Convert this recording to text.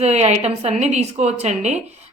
Items అన్నీ తీసుకోవచ్చండి.